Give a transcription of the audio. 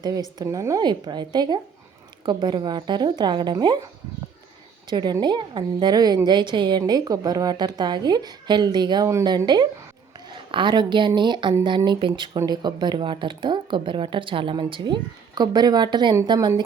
వేస్తున్నాను. ఇప్పుడైతే ఇక కొబ్బరి వాటరు త్రాగడమే. చూడండి, అందరూ ఎంజాయ్ చేయండి. కొబ్బరి వాటర్ తాగి హెల్తీగా ఉండండి. ఆరోగ్యాన్ని, అందాన్ని పెంచుకోండి కొబ్బరి వాటర్తో. కొబ్బరి వాటర్ చాలా మంచివి. కొబ్బరి వాటర్ ఎంతమంది.